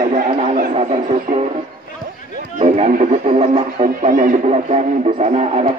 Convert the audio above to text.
Anak-anak Sabar Syukur dengan begitu lemah umpan yang di belakang. Di sana ada.